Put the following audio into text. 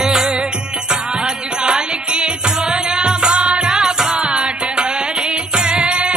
आजकल की छोरा बारा बाट हरी।